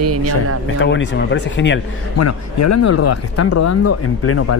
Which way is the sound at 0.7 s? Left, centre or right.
Left.